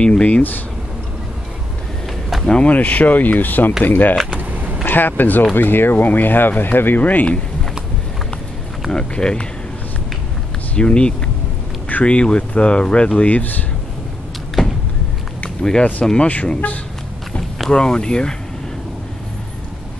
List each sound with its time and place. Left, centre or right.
0.0 s speech: left
2.4 s speech: centre
2.7 s speech: left
4.4 s a sound: right
4.8 s speech: left
8.9 s speech: centre
10.8 s speech: centre; by 13.7 s left
14.6 s a sound: centre
15.6 s speech: centre
17.6 s speech: centre